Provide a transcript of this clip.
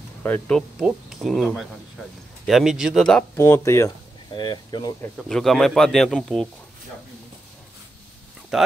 Fartou pouquinho. Dá mais uma lixadinha. É a medida da ponta aí, ó. É, que eu não, é que eu tô com medo Jogar mais pra dentro um pouco. Tá.